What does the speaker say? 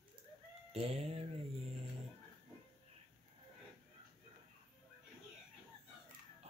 There he is.